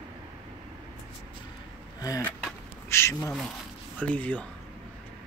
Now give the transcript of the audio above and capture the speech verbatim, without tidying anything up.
Shimano Alivio.